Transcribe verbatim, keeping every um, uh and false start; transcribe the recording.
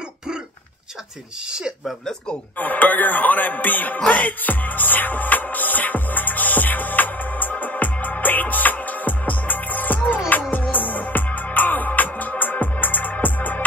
Chatting shit, bruv. Let's go. Burger on that beat, bitch. Bitch.